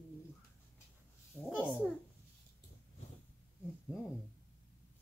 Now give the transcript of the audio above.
Oh. Mm-hmm.